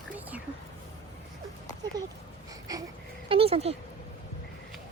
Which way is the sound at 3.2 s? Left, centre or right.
Right.